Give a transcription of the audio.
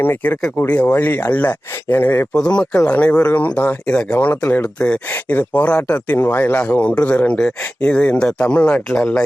இன்னைக்கு இருக்கக்கூடிய வழி அல்ல. எனவே பொதுமக்கள் அனைவரும் தான் இதை கவனத்தில் எடுத்து இது போராட்டத்தின் வாயிலாக ஒன்று திரண்டு இது இந்த தமிழ்நாட்டில் அல்ல.